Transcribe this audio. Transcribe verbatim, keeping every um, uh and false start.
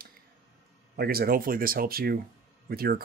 Like I said, hopefully this helps you with your